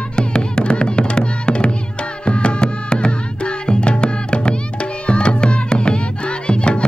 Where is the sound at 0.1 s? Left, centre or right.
Left.